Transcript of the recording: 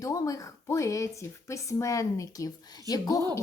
Відомих поетів, письменників, Чудово.